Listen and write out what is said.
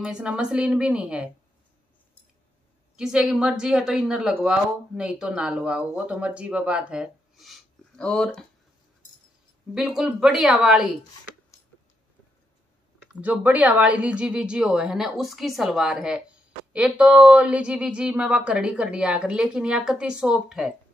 इसमें मसलिन भी नहीं है। किसी की मर्जी है तो इनर लगवाओ, नहीं तो ना लगवाओ, वो तो मर्जी की बात है। और बिल्कुल बढ़िया वाली, जो बढ़िया वाली लीजी वीजी हो है ना, उसकी सलवार है। एक तो लीजी वीजी में वा करड़ी करड़ी आकर, लेकिन या कति सॉफ्ट है।